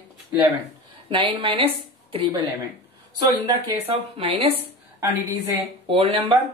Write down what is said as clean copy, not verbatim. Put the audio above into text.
11. 9 minus 3 by 11. So in the case of minus, and it is a whole number.